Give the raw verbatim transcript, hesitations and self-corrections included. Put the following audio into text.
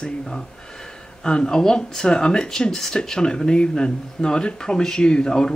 See that. And I want to, I'm itching to stitch on it of an evening. Now I did promise you that I would